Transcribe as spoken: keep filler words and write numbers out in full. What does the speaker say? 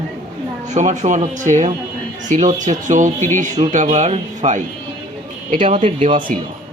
সমান সমান হচ্ছে ছিল হচ্ছে চৌত্রিশ root over five. এটা আমাদের দেওয়া ছিল।